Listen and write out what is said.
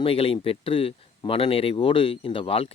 நன்மைகளையும் பெற்று மனநிறைவோடு இந்த வாழ்க்கை.